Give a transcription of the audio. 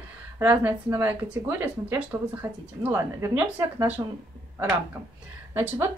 Разная ценовая категория, смотря что вы захотите. Ну ладно, вернемся к нашим рамкам. Значит, вот.